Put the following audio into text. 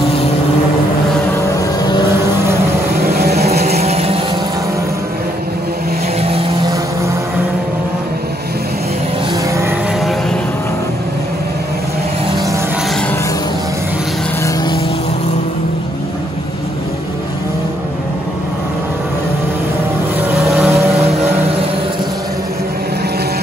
(no speech)